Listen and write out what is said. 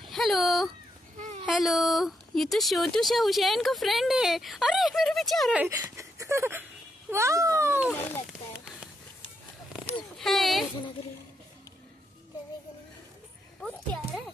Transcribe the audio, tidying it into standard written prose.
Hello hello, ये तो छोटू सा हुसैन का फ्रेंड है। अरे मेरे पीछे आ रहा है। वाह, हाय, बहुत प्यारा है।